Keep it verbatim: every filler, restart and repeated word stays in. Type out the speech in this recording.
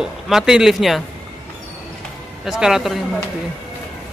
Mati liftnya. Eskalatornya mati.